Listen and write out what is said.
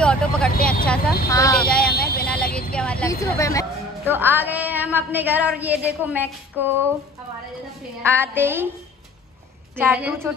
Auto पकड़ते हैं अच्छा सा, हाँ। ले जाए हमें बिना लगेज के हमारे 20 रुपए में। तो आ गए हम अपने घर और ये देखो मैक्स को आते ही चाटू।